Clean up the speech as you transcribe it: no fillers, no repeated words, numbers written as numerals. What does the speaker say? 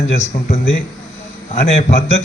చేసుకుంటుంది అనే పద్ధతి.